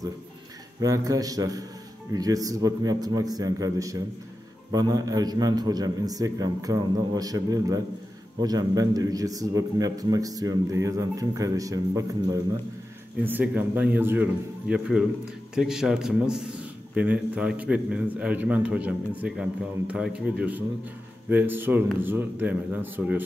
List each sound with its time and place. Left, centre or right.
0.7 s a man's voice: centre